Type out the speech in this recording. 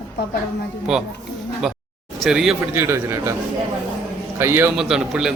പോ വാ. ചെറിയ ഫ്രിഡ്ജ് കിട്ടാ വെച്ചിട്ട് കേട്ടോ. കയ്യാകുമ്പോൾ തണുപ്പുള്ള.